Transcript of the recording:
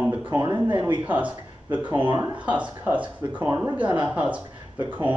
The corn, and then we husk the corn. Husk, husk the corn. We're gonna husk the corn.